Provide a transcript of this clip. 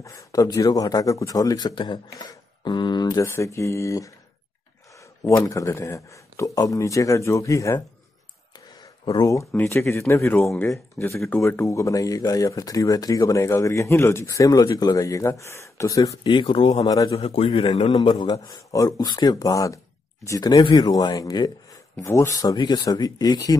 तो आप 0 को हटाकर कुछ और लिख सकते हैं, जैसे कि 1 कर देते हैं। तो अब नीचे का जो भी है रो, नीचे के जितने भी रो होंगे, जैसे कि 2 बाई 2 का बनाइएगा या फिर 3 बाई 3 का बनाइएगा, अगर यही logic, same logic लगाइएगा तो सिर्फ एक रो हमारा जो है कोई भी रैंडम नंबर होगा और उसके बाद जितने भी रो आएंगे वो सभी के सभी एक ही।